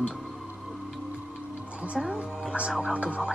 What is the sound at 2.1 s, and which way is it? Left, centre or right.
A woman's voice, right.